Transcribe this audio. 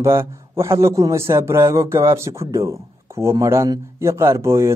Waxaad la kulmaysaa baraago gabaabsi ku dhow, kuwo madhan iyo qaar booyad.